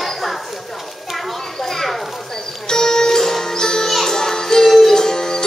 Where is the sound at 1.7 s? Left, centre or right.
Centre.